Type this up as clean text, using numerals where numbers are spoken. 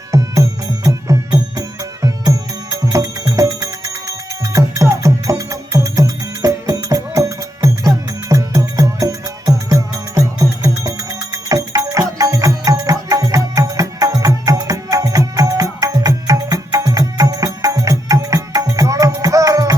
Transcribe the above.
என்னோட முகாரம்.